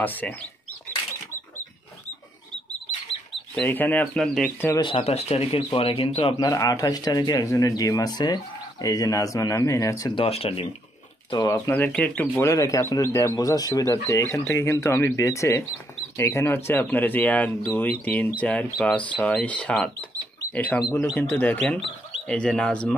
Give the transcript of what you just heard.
আছে। তো এখানে আপনার দেখতে হবে 27 তারিখের পরে কিন্তু আপনার 28 তারিখে একজনের ডিম আছে, এই যে নাজমা নামে, এনে হচ্ছে 10টা ডিম। তো আপনাদেরকে একটু বলে রাখি আপনাদের বোঝার সুবিধার্থে, এখান থেকে কিন্তু আমি বেছে এখানে হচ্ছে আপনার যে 1 2 3 4 5 6 7 এই সবগুলো কিন্তু দেখেন, এই যে নাজমা।